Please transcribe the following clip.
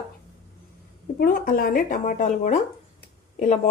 ఇప్పుడు అలానే టమాటాలు కూడా ఇలా.